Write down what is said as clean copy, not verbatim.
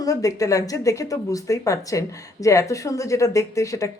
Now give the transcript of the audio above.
সুন্দর দেখতে লাগছে, দেখে তো বুঝতেই পারছেন যে এত সুন্দর যেটা দেখতে সেটা।